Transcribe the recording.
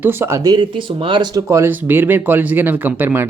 So ಅದೇ ರೀತಿ ಸುಮಾರಷ್ಟು ಕಾಲೇಜ್, ಬೇರೆ ಬೇರೆ ಕಾಲೇಜ್ಗೆ ನಾವು ಕಂಪೇರ್.